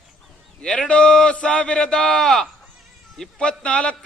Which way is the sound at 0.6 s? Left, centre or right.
Centre.